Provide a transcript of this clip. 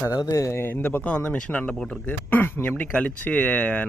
அதாவது இந்த பக்கம் வந்து மிஷின் அண்டை போட்டிருக்கு. எப்படி கழித்து.